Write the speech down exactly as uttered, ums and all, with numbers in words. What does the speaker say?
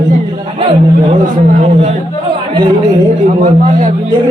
तने भरोसो है, गरीब है कि बोल।